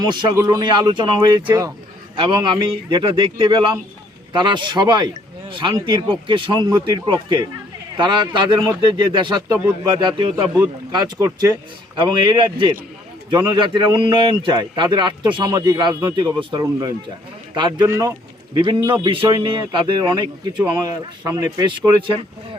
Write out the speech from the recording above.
সমস্যাগুলো নিয়ে আলোচনা হয়েছে এবং আমি যেটা দেখতে পেলাম, তারা সবাই শান্তির পক্ষে, সংহতির পক্ষে। তারা তাদের মধ্যে যে দেশাত্মবোধ বা জাতীয়তাবোধ কাজ করছে এবং এই রাজ্যের জনজাতিরা উন্নয়ন চায়, তাদের আর্থসামাজিক রাজনৈতিক অবস্থার উন্নয়ন চায়, তার জন্য বিভিন্ন বিষয় নিয়ে তাদের অনেক কিছু আমার সামনে পেশ করেছেন।